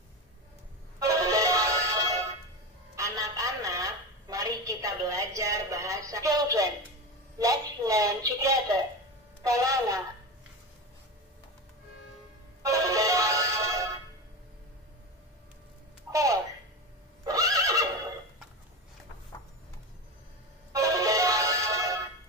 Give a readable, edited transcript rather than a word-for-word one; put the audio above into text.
Anak-anak, mari kita belajar bahasa. Children, let's learn together. Banana. Horse.